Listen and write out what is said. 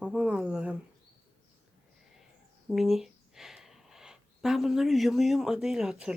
Aman Allah'ım. Mini. Ben bunları Yum Yum adıyla hatırlıyorum.